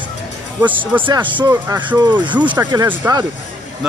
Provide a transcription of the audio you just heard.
Você achou justo aquele resultado?